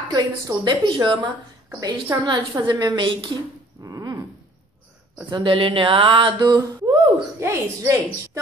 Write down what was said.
Porque eu ainda estou de pijama. Acabei de terminar de fazer minha make. Fazer um delineado. E é isso, gente. Então,